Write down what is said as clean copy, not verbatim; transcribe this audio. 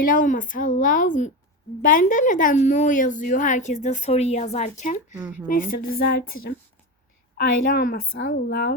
I love Masal, love. Bende neden no yazıyor herkes de sorry yazarken? Neyse, düzeltirim. I love Masal, love.